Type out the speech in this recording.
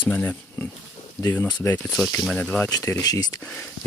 У мене 99%, у мене 2, 4, 6.